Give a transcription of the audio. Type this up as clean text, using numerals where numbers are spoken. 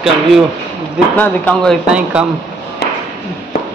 का व्यू जितना दिखाऊंगा इतना ही कम।